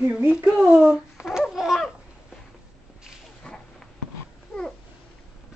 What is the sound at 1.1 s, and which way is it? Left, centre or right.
Babbling, centre.